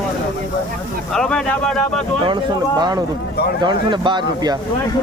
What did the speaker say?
392 રૂપિયા, 312 રૂપિયા.